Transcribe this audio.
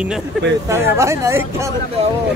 Está de vaina ahí, claro,